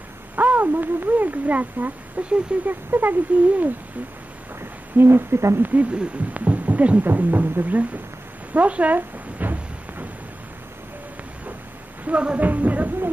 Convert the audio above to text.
O, może wujek wraca, to się ciocia spyta, gdzie jeździ. Nie, nie spytam. I ty też nic o tym nie mów, dobrze? Proszę! Słowo daję, nie rozumiem.